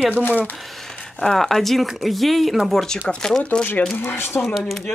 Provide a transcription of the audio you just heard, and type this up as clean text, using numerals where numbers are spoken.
Я думаю, один ей наборчик, а второй тоже, я думаю, что она не удержится.